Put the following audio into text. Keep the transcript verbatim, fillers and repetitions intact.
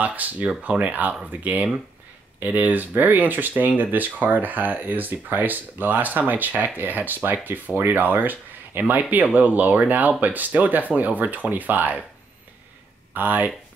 Knocks your opponent out of the game. It is very interesting that this card ha is the price. The last time I checked, it had spiked to forty dollars. It might be a little lower now, but still definitely over twenty-five dollars. I